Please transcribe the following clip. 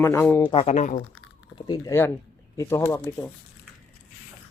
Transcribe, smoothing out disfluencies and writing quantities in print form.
Naman ang kakanao. Kapatid, ayan. Dito hawak dito.